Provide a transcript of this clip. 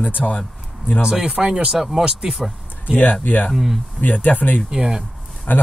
The time. You know what I mean? So you find yourself more stiffer. Yeah, definitely. And